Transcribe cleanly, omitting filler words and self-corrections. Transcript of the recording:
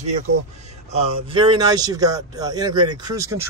Vehicle. Very nice. You've got integrated cruise control.